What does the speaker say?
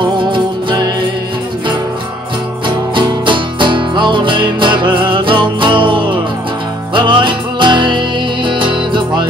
No, nay, never, no more will I play the